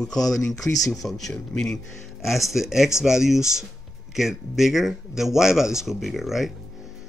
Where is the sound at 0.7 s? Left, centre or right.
Left.